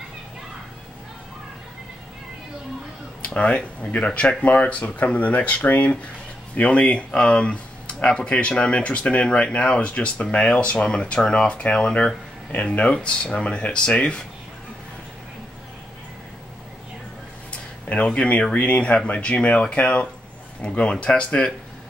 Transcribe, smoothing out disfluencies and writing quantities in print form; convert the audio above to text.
All right, we get our check marks. It'll come to the next screen. The only application I'm interested in right now is just the mail, so I'm going to turn off calendar and notes, and I'm going to hit save. And it'll give me a reading, have my Gmail account. We'll go and test it.